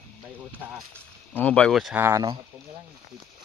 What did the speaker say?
ไบโอชา อ๋อไบโอชาเนาะ ครับผมกำลังติด